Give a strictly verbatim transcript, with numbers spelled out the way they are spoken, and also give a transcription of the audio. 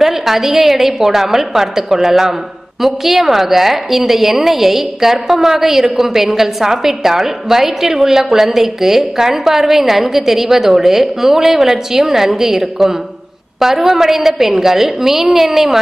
உடல் அதிக எடை போடாமல் பார்த்து கொள்ளலாம். முக்கியமாக இந்த எண்ணெயை கர்ப்பமாக இருக்கும் பெண்கள் சாப்பிட்டால் வயிற்றில் உள்ள குழந்தைக்கு கண் பார்வை நன்கு தெரிவதோடு மூளை வளர்ச்சியும் நன்கு இருக்கும். பருவமடைந்த பெண்கள் மீன் எண்ணெய்.